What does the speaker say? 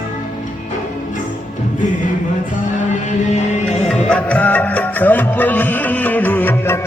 आता संपली रे.